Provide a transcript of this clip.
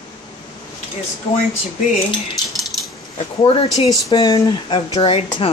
Is going to be a quarter teaspoon of dried thyme.